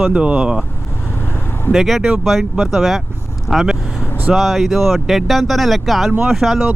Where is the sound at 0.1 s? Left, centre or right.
Centre.